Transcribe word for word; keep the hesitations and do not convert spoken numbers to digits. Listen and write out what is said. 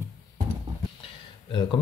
Eh, come